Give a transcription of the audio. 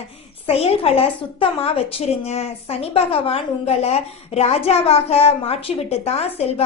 செயல்களை சுத்தமா வச்சிருங்க. சனி பகவான் உங்களை ராஜாவாக மாற்றிவிட்டு தான் செல்வார்.